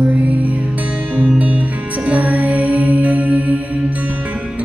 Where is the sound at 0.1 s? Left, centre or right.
Right.